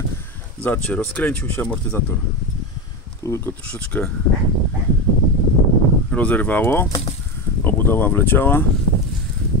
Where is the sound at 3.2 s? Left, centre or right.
Left.